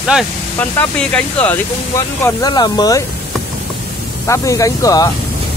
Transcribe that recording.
Đây, phần táp pi cánh cửa thì cũng vẫn còn rất là mới. Táp pi cánh cửa.